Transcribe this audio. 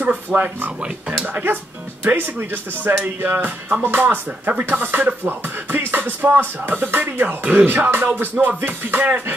To reflect. My white. And I guess basically just to say, I'm a monster every time I spit a flow. Peace to the sponsor of the video. Y'all know it's NordVPN.